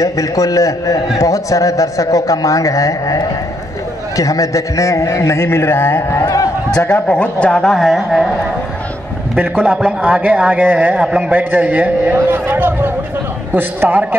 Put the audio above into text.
बिल्कुल बहुत सारे दर्शकों का मांग है कि हमें देखने नहीं मिल रहा है, जगह बहुत ज़्यादा है। बिल्कुल आप लोग आगे आ गए हैं, आप लोग बैठ जाइए। उस तार के।